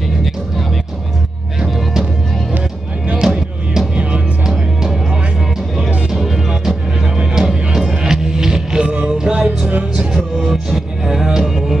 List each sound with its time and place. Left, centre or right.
3.1 s music: centre
3.9 s music: right
6.1 s music: centre; by 9.7 s right
10.4 s music: centre